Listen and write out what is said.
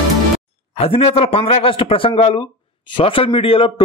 అధినేతల 15 August ప్రసంగాలు social మీడియాలో.